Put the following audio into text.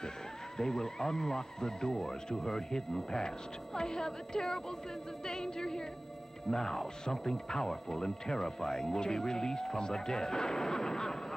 They will unlock the doors to her hidden past. I have a terrible sense of danger here. Now, something powerful and terrifying will be released from the dead.